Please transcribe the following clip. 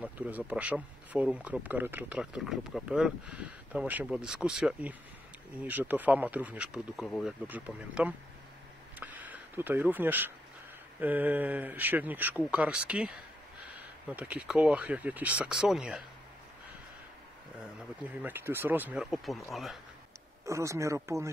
Na które zapraszam, forum.retrotraktor.pl. Tam właśnie była dyskusja i że to Famat również produkował, jak dobrze pamiętam. Tutaj również siewnik szkółkarski na takich kołach jak jakieś Saksonie. Nawet nie wiem, jaki to jest rozmiar opon, ale rozmiar opony.